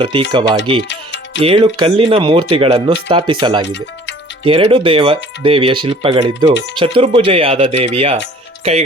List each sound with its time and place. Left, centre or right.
0.0 s speech: right
0.9 s music: left
1.4 s speech: right